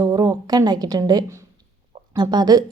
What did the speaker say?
ചോറും ഒക്കെ ഉണ്ടാക്കിയിട്ടുണ്ട്. അപ്പോൾ അത്.